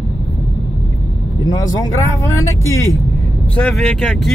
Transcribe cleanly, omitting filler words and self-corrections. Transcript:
E nós vamos gravando aqui. Você vê que aqui